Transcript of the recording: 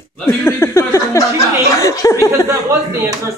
Let me read the question one more time. Because that was the answer.